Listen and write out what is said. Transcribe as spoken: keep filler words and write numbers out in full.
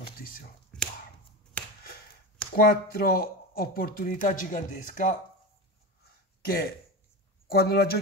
Fortissimo. quattro opportunità gigantesca che quando la giochi.